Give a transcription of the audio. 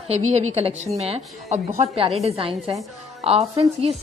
Heavy heavy collection में है और बहुत प्यारे डिज़ाइंस हैं। फ्रेंड्स, ये।